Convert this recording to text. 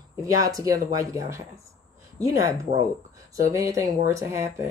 If y'all together, why you got a house? You're not broke. So if anything were to happen,